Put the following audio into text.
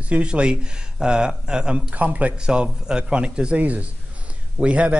It's usually a complex of chronic diseases. We have